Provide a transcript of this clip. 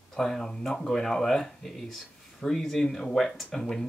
Planning on not going out there. It is freezing, wet and windy.